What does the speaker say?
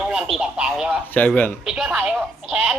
งานตีตัดกลางใช่ปะ ใช่เพื่อน ปิกเกอร์ไถแค้น